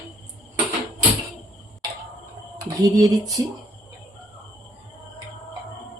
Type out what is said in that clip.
ঘি দিয়ে দিচ্ছি।